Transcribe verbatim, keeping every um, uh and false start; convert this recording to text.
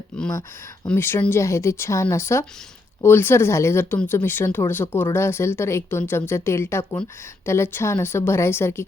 म मिश्रण जे आहे ते छान असं ओलसर झाले. जर तुमचं मिश्रण थोडंसं कोरडं असेल तर एक दोन चमचे तेल टाकून त्याला छान असं भरायसारखी.